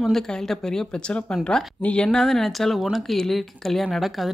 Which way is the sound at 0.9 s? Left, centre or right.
Left.